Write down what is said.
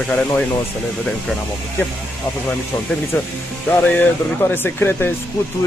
Pe care noi nu o să le vedem, că n-am avut chef. A fost mai mișto în temniță, dar e dormitoare secrete, scuturi.